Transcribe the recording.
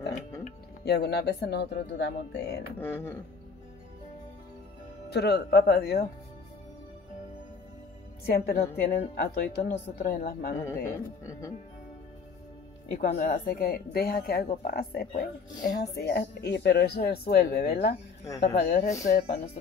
Y algunas veces nosotros dudamos de Él. Pero Papá Dios siempre nos tiene a todos nosotros en las manos de Él. Y cuando Él hace que deja que algo pase, pues es así. Pero eso resuelve, ¿verdad? Papá Dios resuelve para nosotros.